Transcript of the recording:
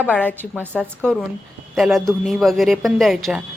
बाळाची मसाज करून त्याला धुनी वगैरे पण द्यायच्या.